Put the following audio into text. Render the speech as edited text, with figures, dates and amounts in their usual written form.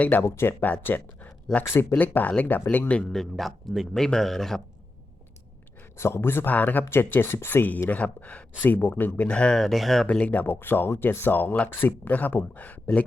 เลขดับบวก7 8 7 หลัก10เป็นเลข8เลขดับเป็นเลข1 1ดับ1ไม่มานะครับ2พฤษภานะครับ7 7 14นะครับ4บวก1เป็น5ได้5เป็นเลขดับบวก2 7 2หลัก10นะครับผมเป็นเลข